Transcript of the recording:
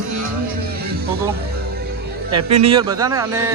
હું કહું, happy new year બધાને અને.